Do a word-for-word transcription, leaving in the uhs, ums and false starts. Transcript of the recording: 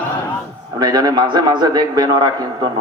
আপনি এই জন্য মাঝে মাঝে দেখবেন ওরা কিন্তু।